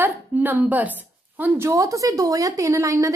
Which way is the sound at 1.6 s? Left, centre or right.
Right.